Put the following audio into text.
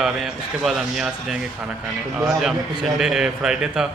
आ रहे हैं, उसके बाद हम यहाँ से जाएंगे खाना खाने। आज हम संडे फ्राइडे था।